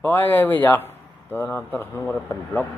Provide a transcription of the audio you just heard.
Pokoknya kayak ya. Tonton terus nunggu blog.